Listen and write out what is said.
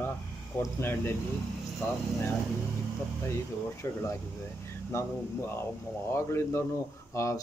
ಕೋಟ್ನಹಳ್ಳಿಯಲ್ಲಿ ಸ್ಥಾಪನೆ ಆಗಿ 25 ವರ್ಷಗಳಾಗಿವೆ. ನಾನು ಆಗ್ಲಿಂದನೂ ಆ.